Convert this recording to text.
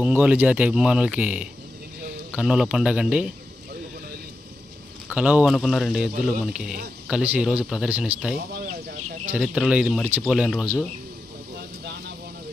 ఒంగోలు జాతి అభిమానులకి కన్నుల పండగ అండి. కలవు అనుకున్న రెండు ఎద్దులు మనకి కలిసి ఈరోజు ప్రదర్శనిస్తాయి. చరిత్రలో ఇది మర్చిపోలేని రోజు.